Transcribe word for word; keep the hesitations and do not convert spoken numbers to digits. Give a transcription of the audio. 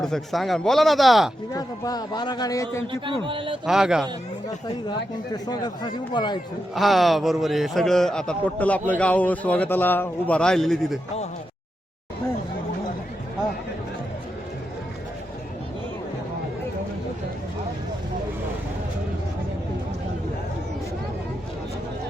सांगा, बोला ना आता. ठीक आहे, आता बा- बारा गाड्या येते आणि तिकडून. हा का? मग आता इथं आपण ते स्वागतासाठी उभं राहायचं. हा, बरोबर आहे. सगळं आता टोटल आपलं गाव स्वागताला उभा राहिलेली तिथे. हा.